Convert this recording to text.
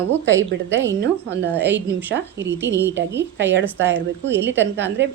ನಾವು ಕೈ ಬಿಡದೆ ಇನ್ನೂ ಒಂದು 5 ನಿಮಿಷ ಈ ರೀತಿ ನೀಟಾಗಿ ಕೈ ಆಡಿಸ್ತಾ ಇರಬೇಕು. ಎಲ್ಲಿ ತನಕ ಅಂದರೆ